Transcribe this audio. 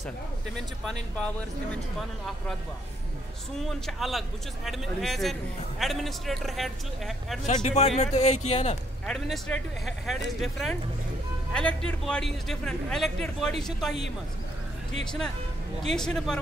تِمن چھِ پَنٕنۍ پاوٲرٕس، تِمن چھُ پَنُن اکھ رۄتبہٕ۔ سون چھُ الگ۔ بہٕ چھُس as an administrator head چھُ۔ سر، ڈپارٹمنٹ تو ایک ہی ہے نا۔ Administrative head is different, elected body is different. Elected body چھِ تۄہی منٛز، ٹھیٖک چھُنہ؟ کینٛہہ چھُنہٕ پرواے۔